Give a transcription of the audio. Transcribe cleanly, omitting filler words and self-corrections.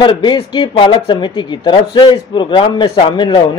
20 की पालक समिति की तरफ से इस प्रोग्राम में शामिल होने।